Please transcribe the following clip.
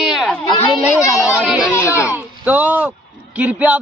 अश्लील नहीं है गाना है ना जी? नहीं है सर। तो कृपया।